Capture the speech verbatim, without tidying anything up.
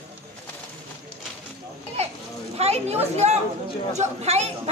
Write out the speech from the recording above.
भाई न्यूज लो जो भाई।